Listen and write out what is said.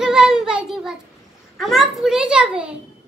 আমি বাজি বাজি আমার পুড়ে যাবে।